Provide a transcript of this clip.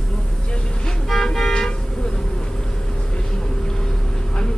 Ну, я же ребенок, сестрой работаю. Они.